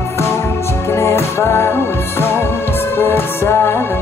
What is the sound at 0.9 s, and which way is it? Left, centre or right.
Music, left.